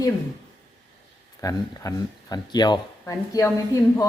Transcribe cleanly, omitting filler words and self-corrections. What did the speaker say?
พิมพ์ ฝันเกี่ยว ฝันเกี่ยวแม่พิมพ์พ